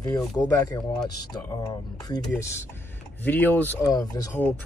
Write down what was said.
Video, go back and watch the previous videos of this whole.